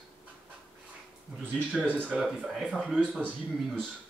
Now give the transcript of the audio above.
Und du siehst schon, es ist relativ einfach lösbar. 7 minus